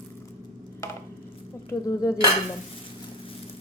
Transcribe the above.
একটু দুধও দিয়ে দিলাম।